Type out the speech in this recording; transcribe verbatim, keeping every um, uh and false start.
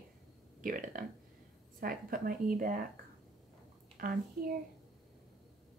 Get rid of them. So I can put my E back on here.